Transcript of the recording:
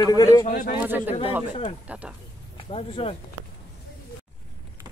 মহাজন দেখতে হবে। টাটা।